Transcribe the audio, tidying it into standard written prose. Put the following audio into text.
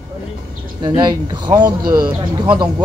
Néna une grande angoisse.